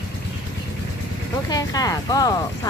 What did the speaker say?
โอเคค่ะ ก็ฝาก